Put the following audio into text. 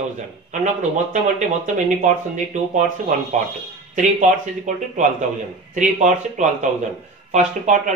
అన్నప్పుడు మొత్తం అంటే మొత్తం ఎన్ని పార్ట్స్ ఉంది? 2 parts 1 part, 3 parts is equal to 12,000, 3 parts 12,000. First part.